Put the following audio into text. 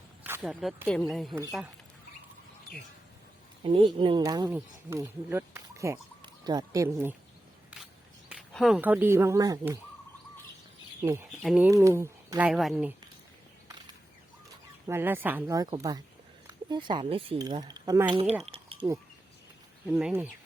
จอดรถเต็มเลยเห็นปะ อันนี้อีกหนึ่งหลังนี่นี่รถแขกจอดเต็มนี่ ห้องเขาดีมากๆนี่ นี่ อันนี้มีรายวันนี่ วันละ300กว่าบาท เอ๊ะสามหรือสี่วะประมาณนี้แหละนี่ เห็นไหมนี่